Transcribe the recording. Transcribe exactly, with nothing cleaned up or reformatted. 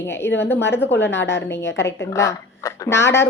இது வந்து மருதகுல நாடார் நீங்கள், கரெக்டுங்களா? நாடார்.